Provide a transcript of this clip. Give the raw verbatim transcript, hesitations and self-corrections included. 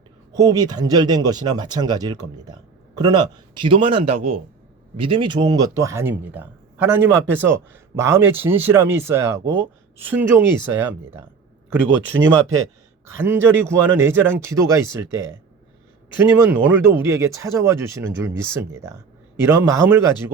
호흡이 단절된 것이나 마찬가지일 겁니다. 그러나 기도만 한다고 믿음이 좋은 것도 아닙니다. 하나님 앞에서 마음의 진실함이 있어야 하고 순종이 있어야 합니다. 그리고 주님 앞에 간절히 구하는 애절한 기도가 있을 때 주님은 오늘도 우리에게 찾아와 주시는 줄 믿습니다. 이런 마음을 가지고.